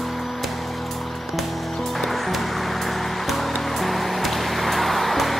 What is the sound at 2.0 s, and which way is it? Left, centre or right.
Music, centre.